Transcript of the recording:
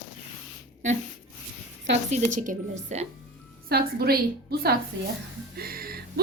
Heh. Saksıyı da çekebilirsin. Saksı burayı, bu saksıyı. Bu